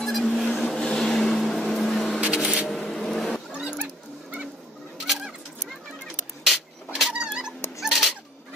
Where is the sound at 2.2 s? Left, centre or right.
Right.